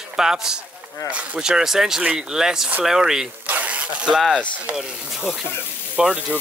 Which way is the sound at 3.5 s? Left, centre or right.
Centre.